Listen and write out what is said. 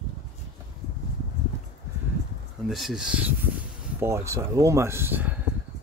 And this is 5, so almost.